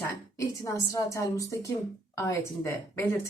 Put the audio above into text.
İhdinas sıratel müstakim ayetinde belirtilen.